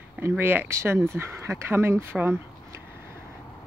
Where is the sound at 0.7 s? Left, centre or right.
Right.